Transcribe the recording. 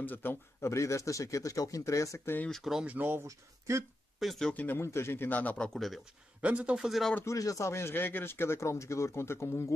Vamos então abrir destas saquetas, que é o que interessa, que têm os cromos novos, que penso eu que ainda muita gente ainda anda à procura deles. Vamos então fazer a abertura, já sabem as regras, cada cromo de jogador conta como um gol.